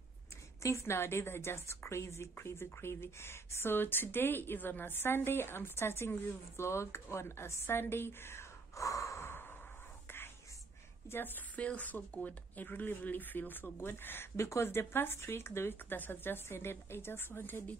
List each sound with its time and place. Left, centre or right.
0.6 s a woman's voice: left
8.7 s gasp: left
10.0 s whispering: left
11.1 s speech: left